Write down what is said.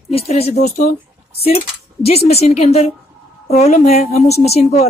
इस तरह से दोस्तों सिर्फ जिस मशीन के अंदर प्रॉब्लम है हम उस मशीन को।